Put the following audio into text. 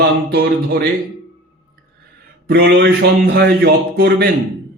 যুগান্তর ধরে। প্রলয় সন্ধ্যায় জপ করবেন।